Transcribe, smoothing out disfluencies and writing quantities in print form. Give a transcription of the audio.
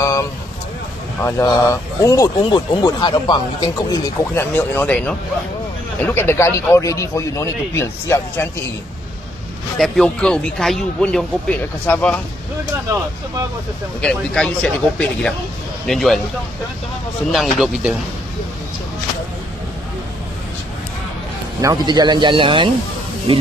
Ada umbut, heart of palm. You can cook it with coconut milk and all that. And look at the garlic all ready for you. No need to peel. Siap, cantik lagi. Tapioca, ubi kayu pun dia orang kopek cassava. Look at ubi kayu siap dia kopek lagi dah. Dia jual. Senang hidup kita. Now kita jalan-jalan.